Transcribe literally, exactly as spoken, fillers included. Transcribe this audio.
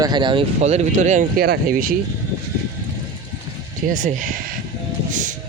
খাই না আমি, ফলের ভিতরে আমি পেয়ারা খাই বেশি, ঠিক আছে।